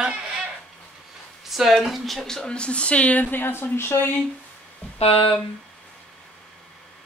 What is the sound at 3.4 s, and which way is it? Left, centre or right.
Speech, left.